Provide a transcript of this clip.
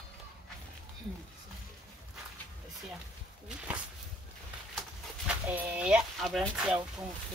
Afia. Ɛyɛ aberanteɛ a wotɔn.